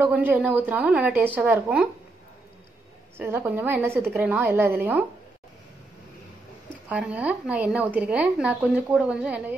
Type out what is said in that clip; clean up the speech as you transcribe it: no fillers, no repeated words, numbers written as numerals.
கொஞ்சம் எண்ணெய் ஊற்றினாலும் நல்லா டேஸ்ட்டாக தான் இருக்கும். ஸோ இதெல்லாம் கொஞ்சமாக எண்ணெய் சேர்த்துக்கிறேன் நான் எல்லா இதுலேயும். பாருங்கள், நான் எண்ணெய் ஊற்றிருக்கிறேன். நான் கொஞ்சம் கூட கொஞ்சம் எண்ணெய்.